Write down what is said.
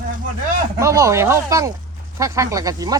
มาเว้าให้เฮาฟังคักๆแล้วก็สิมา